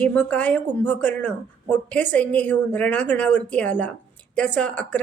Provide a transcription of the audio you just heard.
भीमकाय कुंभकर्ण मोठे सैन्य घेऊन रणांगणावरती आला. त्याचा 11.